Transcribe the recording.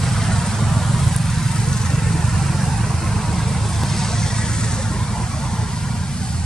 (no speech)